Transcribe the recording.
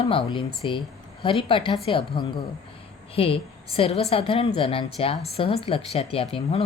माऊलींचे हरिपाठाचे अभंग हे सर्वसाधारण जनांच्या सहज लक्षात यावे म्हणून.